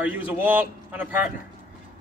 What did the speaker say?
Use a wall and a partner.